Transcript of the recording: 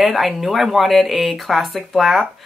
I knew I wanted a classic flap.